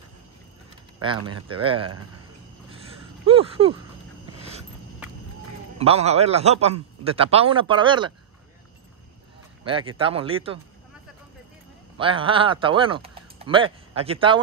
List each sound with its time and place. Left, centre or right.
1.5 s speech: centre
3.3 s a man's voice: centre
5.8 s a man's voice: centre
9.7 s speech: centre
12.0 s speech: centre